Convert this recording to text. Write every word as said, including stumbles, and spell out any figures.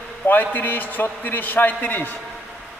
পঁয়ত্রিশ, ছত্রিশ, সাঁইত্রিশ।